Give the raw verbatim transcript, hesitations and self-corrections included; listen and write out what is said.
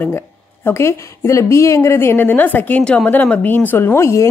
Okay, இதில் பிஏங்கிறது என்னதுன்னா second term தான் நம்ம பின்னு சொல்லுவோம். ஏ.